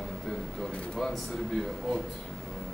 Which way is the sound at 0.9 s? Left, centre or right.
Centre.